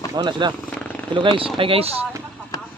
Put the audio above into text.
Mao na sila. Hello guys, hi guys.